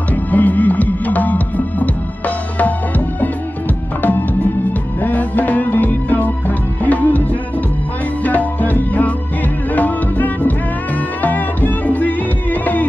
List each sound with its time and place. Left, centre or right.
0.1 s music: left
4.0 s music: left